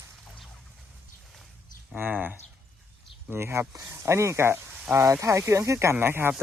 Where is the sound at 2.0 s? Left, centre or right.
Right.